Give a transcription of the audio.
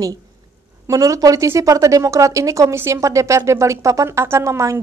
Menurut politisi Partai Demokrat ini, Komisi 4 DPRD Balikpapan akan memanggil